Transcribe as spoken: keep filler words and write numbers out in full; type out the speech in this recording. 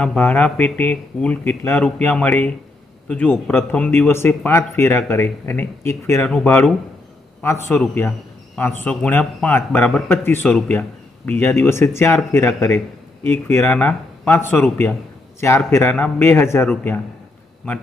ભાડા પેટે કુલ કેટલા રૂપિયા મળે? તો જુઓ, પ્રથમ દિવસે પાંચ ફેરા કરે અને એક ફેરાનું ભાડું પાંચસો રૂપિયા, પાંચસો ગુણ્યા પાંચ બરાબર પચીસો રૂપિયા. બીજા દિવસે ચાર ફેરા કરે, એક ફેરાના પાંચસો રૂપિયા, ચાર ફેરાના બે હજાર રૂપિયા.